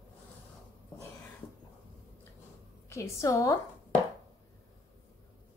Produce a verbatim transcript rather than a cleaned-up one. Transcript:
Okay, so.